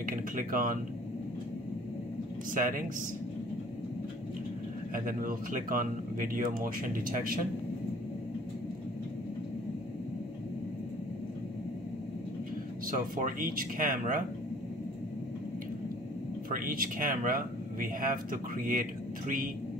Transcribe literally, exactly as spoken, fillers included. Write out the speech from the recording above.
You can click on settings and then we'll click on video motion detection. So for each camera, for each camera, we have to create three.